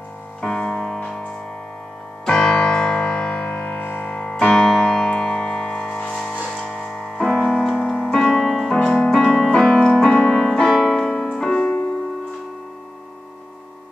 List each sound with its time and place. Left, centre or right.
0.4 s music: centre
3.8 s music: left
4.1 s music: left
8.0 s keyboard: centre
8.3 s music: centre
8.8 s keyboard: centre
10.1 s music: centre
10.9 s piano: centre
11.5 s music: left